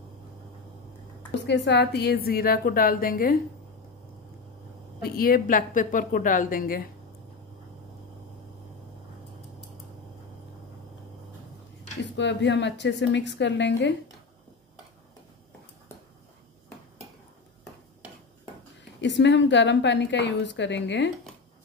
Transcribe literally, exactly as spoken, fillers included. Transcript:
उसके साथ ये ज़ीरा को डाल देंगे, ये ब्लैक पेपर को डाल देंगे। इसको अभी हम अच्छे से मिक्स कर लेंगे। इसमें हम गर्म पानी का यूज़ करेंगे।